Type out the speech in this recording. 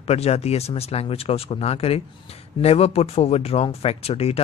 पड़ जाती है SMS language का, उसको ना करे। Never put forward wrong facts और डेटा।